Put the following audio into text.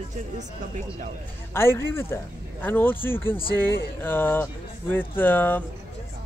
Culture is coming down. I agree with that. And also you can say with